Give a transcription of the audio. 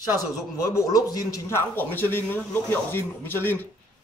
Xe sử dụng với bộ lốp zin chính hãng của Michelin nhé, lốp hiệu zin của Michelin.